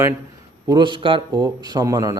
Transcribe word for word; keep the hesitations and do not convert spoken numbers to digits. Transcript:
পুরস্কার ও সম্মাননা।